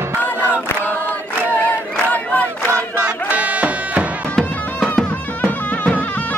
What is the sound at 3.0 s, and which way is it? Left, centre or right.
Music, right.